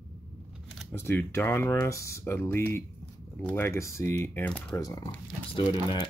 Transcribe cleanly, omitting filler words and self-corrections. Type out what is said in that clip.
Let's do Donruss, Elite, Legacy, and Prism. Let's do it in that